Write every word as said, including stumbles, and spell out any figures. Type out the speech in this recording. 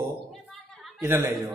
इधर ले जाओ।